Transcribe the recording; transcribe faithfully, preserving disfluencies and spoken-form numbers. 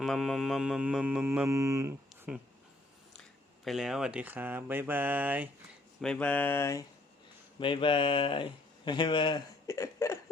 มัมมัมมัมมัมมัมมัมมัม ไปแล้วสวัสดีครับบ๊ายบายบ๊ายบาย บ๊ายบายบ๊ายบาย